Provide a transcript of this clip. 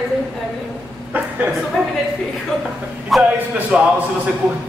Eu super me identifico. Então é isso, pessoal. Se você curtiu.